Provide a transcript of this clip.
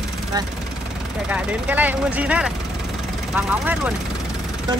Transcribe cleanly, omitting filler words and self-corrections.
Đây, kể cả đến cái này nguyên zin hết này, vàng óng hết luôn này. Tân.